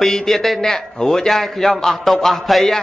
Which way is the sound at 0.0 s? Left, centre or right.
Centre.